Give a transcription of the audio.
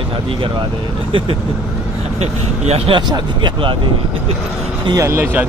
शादी करवा दे, या अल्लाह शादी करवा दे, या अल्लाह शादी।